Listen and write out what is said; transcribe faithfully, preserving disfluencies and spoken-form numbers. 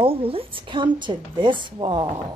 Let's come to this wall.